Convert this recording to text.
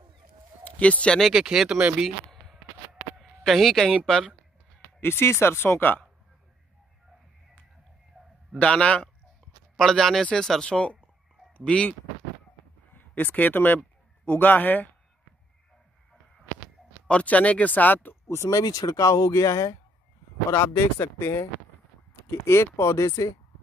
कि इस चने के खेत में भी कहीं कहीं पर इसी सरसों का दाना पड़ जाने से सरसों भी इस खेत में उगा है और चने के साथ उसमें भी छिड़काव हो गया है। और आप देख सकते हैं कि एक पौधे से।